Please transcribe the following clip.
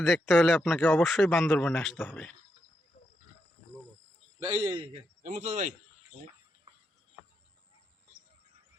দেখতে হলে আপনাকে অবশ্যই বান্দরবনে আসতে হবে। এই এই মুস্তাফা ভাই।